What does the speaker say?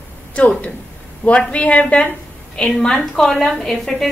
Total. What we have done in month column, if it is